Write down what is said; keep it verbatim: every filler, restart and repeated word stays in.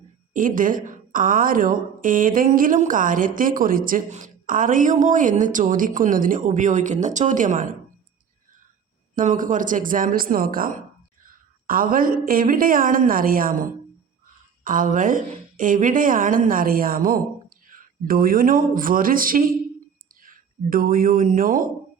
ഇത് ആരോ ഏതെങ്കിലും കാര്യത്തെക്കുറിച്ച് അറിയുമോ എന്ന് ചോദിക്കുന്നതിന് ഉപയോഗിക്കുന്ന ചോദ്യമാണ്. നമുക്ക് കുറച്ച് എക്സാമ്പിൾസ് നോക്കാം. അവൾ എവിടെയാണെന്നറിയാമോ? അവൾ എവിടെയാണെന്നറിയാമോ? Do you know where is she? Do you know?